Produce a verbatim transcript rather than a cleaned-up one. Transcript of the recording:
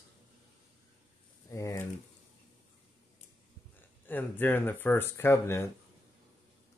And, and during the first covenant,